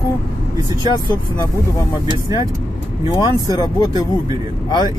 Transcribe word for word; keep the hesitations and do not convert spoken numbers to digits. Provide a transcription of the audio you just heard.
И сейчас, собственно, буду вам объяснять нюансы работы в Uber. А